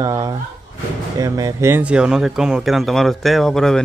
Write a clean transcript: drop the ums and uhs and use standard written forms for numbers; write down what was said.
Emergencia o no sé cómo lo quieran tomar ustedes, va por venir.